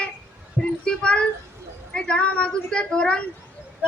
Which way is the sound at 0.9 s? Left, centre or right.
Centre.